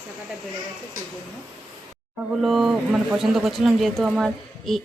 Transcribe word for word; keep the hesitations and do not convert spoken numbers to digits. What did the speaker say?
শাখাটা বেড়ে গেছে সেই জন্য। শাখাগুলো মানে পছন্দ করছিলাম, যেহেতু আমার এই।